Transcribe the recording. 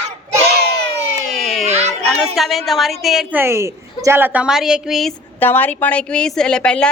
13. અનુષ્કાબેન, તમારી 13 થઈ. ચાલો, તમારી 21, તમારી પણ 21, એટલે પહેલા.